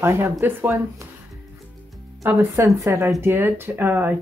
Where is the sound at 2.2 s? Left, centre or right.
Right.